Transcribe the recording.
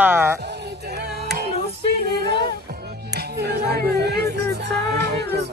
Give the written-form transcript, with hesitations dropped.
Don't speed it up. Feels like it is the time.